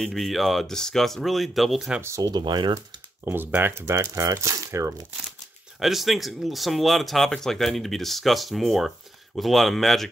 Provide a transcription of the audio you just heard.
Need to be discussed. Really? Double tap Soul Diviner? Almost back-to-back packs? That's terrible. I just think a lot of topics like that need to be discussed more with a lot of Magic.